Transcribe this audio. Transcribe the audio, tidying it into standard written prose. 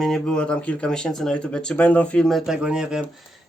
Nie było tam kilka miesięcy na YouTube. Czy będą filmy, tego nie wiem.